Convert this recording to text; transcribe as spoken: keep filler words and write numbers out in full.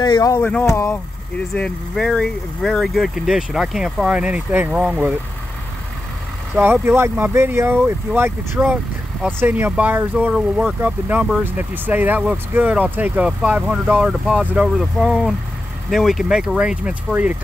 All in all, it is in very, very good condition. I can't find anything wrong with it. So I hope you like my video. If you like the truck, I'll send you a buyer's order. We'll work up the numbers, and if you say that looks good, I'll take a five hundred dollar deposit over the phone. Then we can make arrangements for you to